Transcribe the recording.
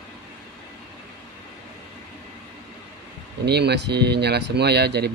Ini masih nyala semua ya, jadi.